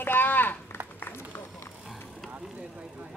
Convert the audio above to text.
ดา